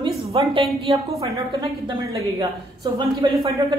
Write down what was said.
Means 1 tank की आपको find out करना है कितना मिनट लगेगा। सो 1 की value find out.